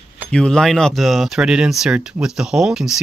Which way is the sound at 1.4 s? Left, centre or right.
Right.